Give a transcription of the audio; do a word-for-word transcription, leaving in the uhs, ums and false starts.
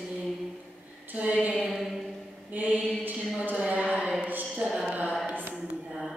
저에게는 매일 짊어져야 할 십자가가 있습니다.